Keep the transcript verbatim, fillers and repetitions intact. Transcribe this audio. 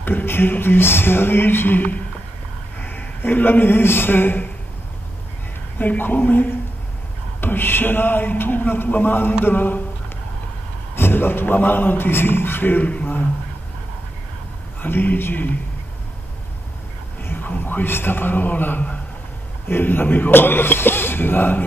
Perché lo disse Aligi, ella mi disse: e come pascerai tu la tua mandra se la tua mano ti si inferma? Aligi, e con questa parola ella mi colse l'anima.